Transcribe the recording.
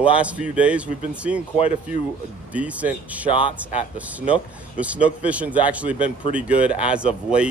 The last few days, we've been seeing quite a few decent shots at the snook. The snook fishing's actually been pretty good as of late.